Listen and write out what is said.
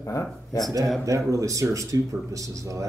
Huh? Yeah. That really serves two purposes, though.